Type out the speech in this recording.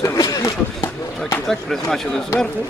Що так і так призначили зверху.